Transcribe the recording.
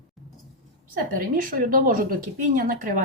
Все перемішую, довожу до кипіння, накриваю.